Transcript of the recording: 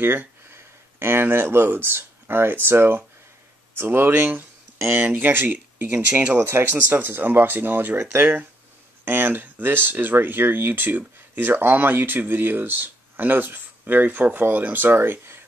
Here, and then it loads. Alright, so it's loading, and you can change all the text and stuff. It says Unbox Technology right there, and this is right here, YouTube. These are all my YouTube videos. I know it's very poor quality, I'm sorry.